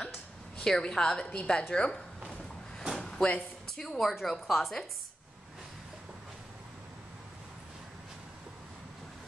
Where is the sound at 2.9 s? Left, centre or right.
Centre.